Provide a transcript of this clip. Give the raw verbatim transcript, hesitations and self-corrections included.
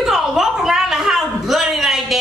You gonna walk around the house bloody like that?